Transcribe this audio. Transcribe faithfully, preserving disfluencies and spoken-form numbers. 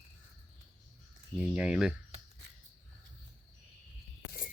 ใหญ่ๆเลย